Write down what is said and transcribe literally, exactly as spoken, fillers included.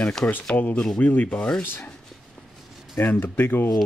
And of course, all the little wheelie bars and the big old